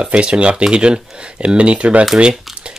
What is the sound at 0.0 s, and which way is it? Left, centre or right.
Speech, right.